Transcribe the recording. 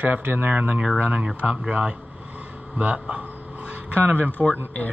Trapped in there, and then you're running your pump dry. But kind of important.